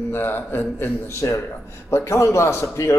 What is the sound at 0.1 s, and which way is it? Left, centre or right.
Speech, left.